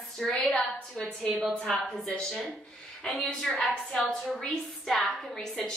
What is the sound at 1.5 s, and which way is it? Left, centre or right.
A woman's voice, centre.